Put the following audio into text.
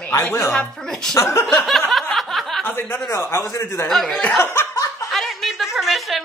I will. You have permission. I was like, no, no, no. I was going to do that anyway. Oh, you're like, oh, I didn't need the permission.